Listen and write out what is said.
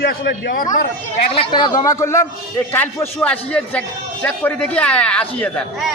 আসলে দেওয়ার পর 1 লাখ টাকা জমা করলাম। এই কাল পরশু আসিয়ে চেক করে দেখি 80,000।